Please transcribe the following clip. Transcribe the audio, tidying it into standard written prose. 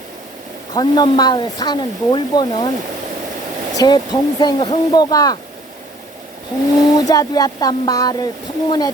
건너마을 사는 놀보는 제 동생 흥보가 부자 되었단 말을 풍문에.